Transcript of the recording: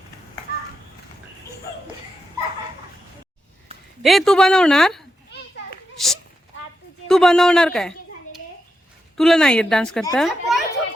ए, तू बनवणार? तू बनवणार काय? तुला नाही येत डान्स करता?